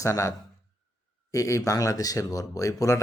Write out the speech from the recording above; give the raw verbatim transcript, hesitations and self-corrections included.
হাসানাত এই বাংলাদেশের গর্ব। এই পোলাটা।